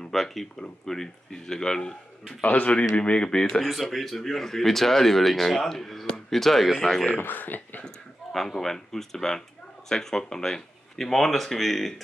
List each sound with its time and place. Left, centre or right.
0.0 s speech: centre
2.4 s speech: left; by 3.6 s centre
3.6 s speech: centre
7.2 s speech: left
8.3 s speech: centre